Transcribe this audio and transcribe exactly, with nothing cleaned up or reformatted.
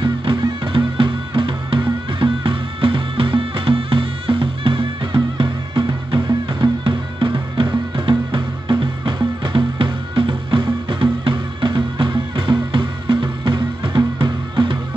(no speech)